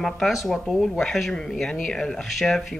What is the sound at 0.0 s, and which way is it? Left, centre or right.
Speech, centre.